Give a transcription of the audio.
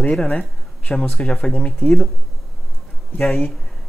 Né? O Chamusca já foi demitido. E aí,